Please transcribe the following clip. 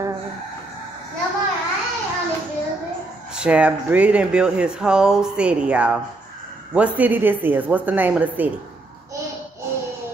No more, I ain't only building. Chad Breeden built his whole city, y'all. What city this is? What's the name of the city? It is.